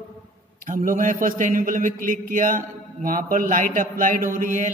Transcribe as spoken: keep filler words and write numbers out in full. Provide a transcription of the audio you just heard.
हम लोगों ने फर्स्ट एनिमल में क्लिक किया, वहाँ पर लाइट अप्लाइड हो रही है।